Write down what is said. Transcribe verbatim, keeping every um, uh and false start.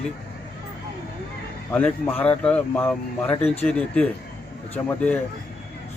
अनेक मराठा महा मराठ्यांचे नेते त्याच्यामध्ये.